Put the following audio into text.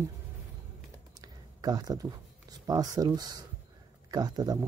Carta dos pássaros, carta da